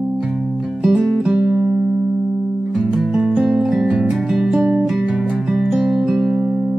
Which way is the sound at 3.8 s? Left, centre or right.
Centre.